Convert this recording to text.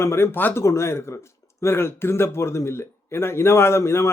வரையும் பார்த்து கொண்டு தான் இருக்கிறோம். இவர்கள் திருந்த போகிறதும் இல்லை. ஏன்னா இனவாதம்.